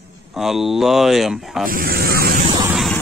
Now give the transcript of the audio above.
الله يا محمد.